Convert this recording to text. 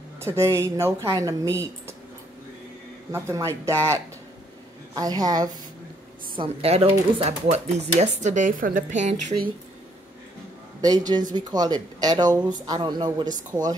Today, no kind of meat, nothing like that. I have some eddoes. I bought these yesterday from the pantry. Bajans, we call it eddoes. I don't know what it's called